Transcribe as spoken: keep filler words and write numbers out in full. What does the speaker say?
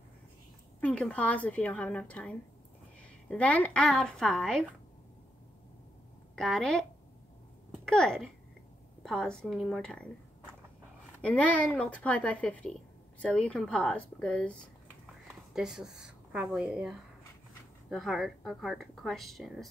You can pause if you don't have enough time. Then add five. Got it? Good. Pause if you need more time. And then multiply by fifty. So you can pause because this is probably a, the hard, a hard question.